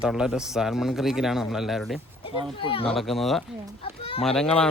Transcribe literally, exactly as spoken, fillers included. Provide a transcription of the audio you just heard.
ഉള്ളൊരു സാൽമൺ ക്രീക്കിലാണ് നമ്മളെല്ലാവരുടെയും നടക്കുന്നത്. മരങ്ങളാണ്.